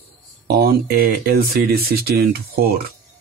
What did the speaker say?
on a LCD 16x4.